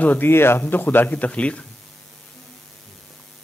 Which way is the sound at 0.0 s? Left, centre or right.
Left.